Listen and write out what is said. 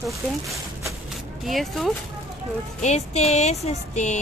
Ok. ¿Y estos? Este es.